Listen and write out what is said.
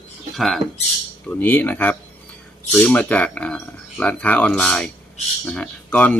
ข่านตัวนี้นะครับ ซื้อมาจากร้านค้าออนไลน์ นะฮะก้อน